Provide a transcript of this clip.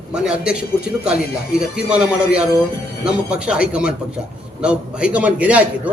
ಮೊನ್ನೆ ಅಧ್ಯಕ್ಷ ಕುರ್ಚಿನೂ ಖಾಲಿ ಇಲ್ಲ. ಈಗ ತೀರ್ಮಾನ ಮಾಡೋರು ಯಾರು? ನಮ್ಮ ಪಕ್ಷ ಹೈಕಮಾಂಡ್ ಪಕ್ಷ. ನಾವು ಹೈಕಮಾಂಡ್ ಗೆರೆ ಹಾಕಿದ್ದು.